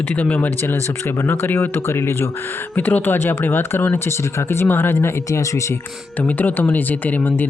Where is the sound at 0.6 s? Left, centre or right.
Left.